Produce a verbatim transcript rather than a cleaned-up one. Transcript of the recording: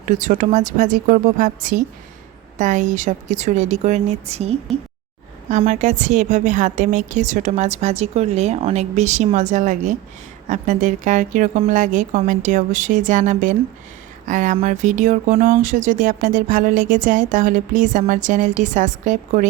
একটু ছোটো মাছ ভাজি করব ভাবছি, তাই সব কিছু রেডি করে নিচ্ছি। আমার কাছে এভাবে হাতে মেখে ছোটো মাছ ভাজি করলে অনেক বেশি মজা লাগে। আপনাদের কার কীরকম লাগে কমেন্টে অবশ্যই জানাবেন। আর আমার ভিডিওর কোনো অংশ যদি আপনাদের ভালো লেগে যায় তাহলে প্লিজ আমার চ্যানেলটি সাবস্ক্রাইব করে।